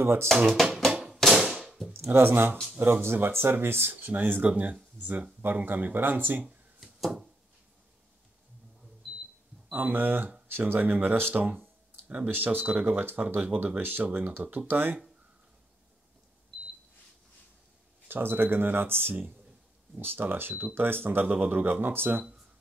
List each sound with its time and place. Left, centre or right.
0.0 s speech: right
1.1 s a sound: centre
2.0 s speech: right
6.8 s a sound: centre
9.7 s speech: right
18.0 s speech: right